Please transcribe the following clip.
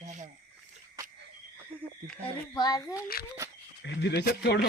अरे बाजल. थोडं.